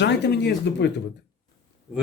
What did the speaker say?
Мені допитувати.